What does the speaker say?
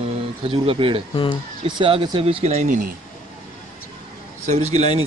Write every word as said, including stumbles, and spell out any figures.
खजूर का पेड़ है, इससे आगे सेवरेज की लाइन ही नहीं है, सेवरेज की लाइन ही।